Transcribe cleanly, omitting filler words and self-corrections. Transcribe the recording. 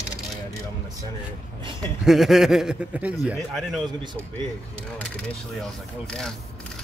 Like, oh yeah, dude, I'm gonna center it. Yeah. I didn't know it was gonna be so big, you know. Like initially, I was like, oh damn.